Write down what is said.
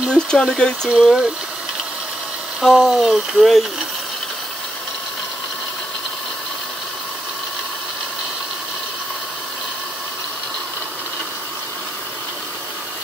Just trying to get it to work. Oh, great.